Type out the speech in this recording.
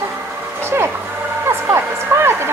Chico, ia spate, spate.